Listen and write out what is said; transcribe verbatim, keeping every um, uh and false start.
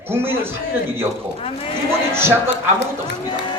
국민을 살리는 일이었고 이분이 취한 건 아무것도 없습니다.